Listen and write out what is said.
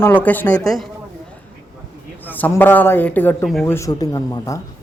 Location అయితే సంబరాల ఏటిగట్టు movie shooting అనమాట.